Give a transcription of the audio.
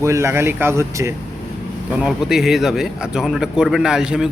লাগালেই কাজ হচ্ছে, তখন অল্পতেই হয়ে যাবে। আর যখন ওটা করবেন না, আলসেমি।